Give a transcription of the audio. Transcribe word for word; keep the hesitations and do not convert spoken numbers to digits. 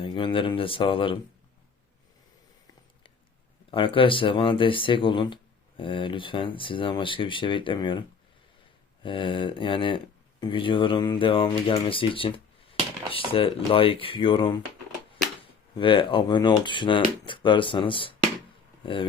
Gönderim de sağlarım. Arkadaşlar, bana destek olun. Ee, lütfen sizden başka bir şey beklemiyorum. Ee, yani videolarımın devamı gelmesi için işte like, yorum ve abone ol tuşuna tıklarsanız e,